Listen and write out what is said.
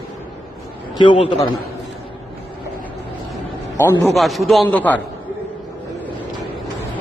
কেউ বলতে পারে না। অন্ধকার, শুধু অন্ধকার।